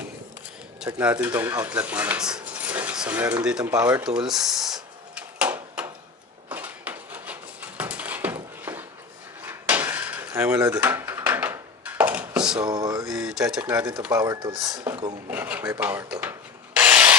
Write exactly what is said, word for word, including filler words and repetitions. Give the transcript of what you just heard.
Check natin tong outlet mga lods. So meron ditong power tools. Ay mga lodi. So i-check natin tong power tools kung may power to.